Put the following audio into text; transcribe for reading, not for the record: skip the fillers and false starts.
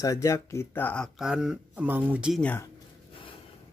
Saja kita akan mengujinya.